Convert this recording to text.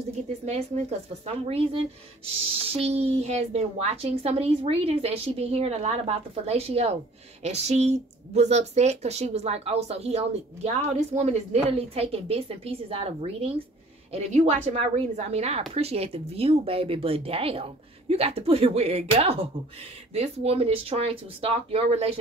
To get this masculine, because for some reason she has been watching some of these readings and she been hearing a lot about the fellatio, and she was upset because she was like, oh, so he only, y'all, this woman is literally taking bits and pieces out of readings. And if you watching my readings, I mean, I appreciate the view, baby, but damn, you got to put it where it go. This woman is trying to stalk your relationship.